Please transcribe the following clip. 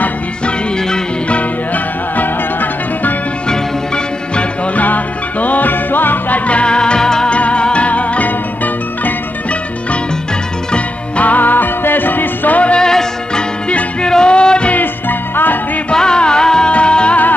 Απιστία, ζεις με τον αυτό σου αγκαλιά. Αυτές τις ώρες τις πληρώνεις ακριβά.